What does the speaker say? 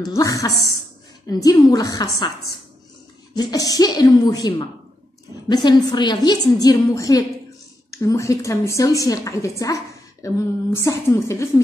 نلخص، ندير ملخصات للأشياء المهمة. مثلا في الرياضيات ندير محيط، المحيط كم يساوي، شي القاعدة تاعه، مساحة المثلث.